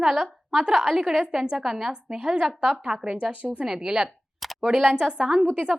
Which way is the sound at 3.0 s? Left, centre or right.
Right.